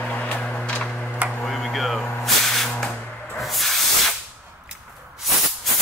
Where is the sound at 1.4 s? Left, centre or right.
Centre.